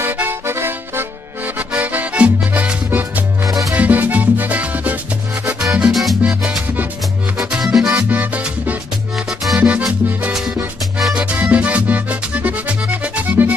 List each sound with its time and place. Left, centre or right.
0.0 s accordion: right
3.7 s music: right
5.5 s music: centre
6.2 s salsa music: centre
7.3 s music: centre
8.1 s music: centre
9.1 s music: centre
9.6 s music: centre
11.0 s music: centre
11.4 s music: centre